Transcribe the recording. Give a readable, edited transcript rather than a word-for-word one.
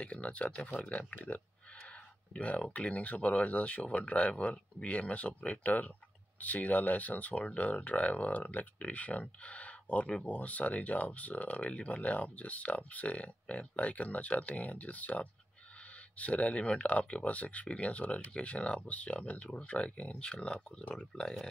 करना चाहते हैं। फॉर एग्जांपल इधर जो है वो cleaning supervisor, chauffeur driver, BMS operator, SIRA licence holder, driver, electrician और भी बहुत सारी जॉब्स अवेलेबल है। आप जिस जॉब से अप्लाई करना चाहते हैं, जिस जॉब से रेलिवेंट आपके पास एक्सपीरियंस और एजुकेशन, आप उस जॉब में ज़रूर ट्राई करें। इंशाल्लाह आपको ज़रूर रिप्लाई आएगा।